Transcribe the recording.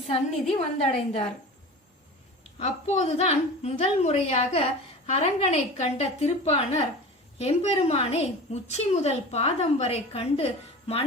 சந்நிதி வந்தடைந்தார். அப்போதுதான் முதல் முறையாக அரங்கனை கண்ட திருப்பாணர் எம்பெருமானை உச்சி முதல் பாதம் வரை கண்டு.